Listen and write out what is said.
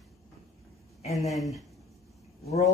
And then roll.